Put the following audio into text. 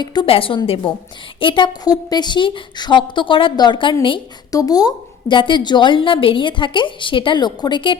একটু বেসন দেব। এটা খুব বেশি শক্ত করার দরকার নেই, তবুও যাতে জল না বেরিয়ে থাকে সেটা লক্ষ্য রেখে।